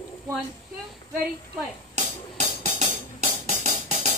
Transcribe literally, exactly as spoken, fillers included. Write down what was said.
One, two, ready, play.